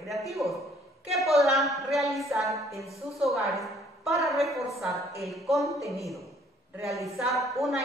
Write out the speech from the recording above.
Creativos que podrán realizar en sus hogares para reforzar el contenido, realizar una